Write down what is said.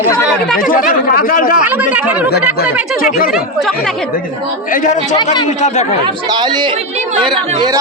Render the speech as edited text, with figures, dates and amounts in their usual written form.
ভালো করে দেখেন, রুগীটা কোথায় পেয়েছে দেখেন, চোখ দেখেন। এই ধরো চোখের ইটা দেখো। তাহলে এরা।